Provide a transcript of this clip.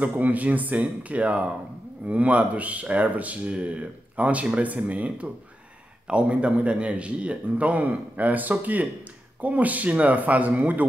Com ginseng, que é uma das ervas de anti-envelhecimento, aumenta muita energia. Então, só que como a China faz muito